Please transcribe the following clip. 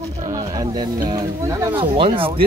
And then so once this.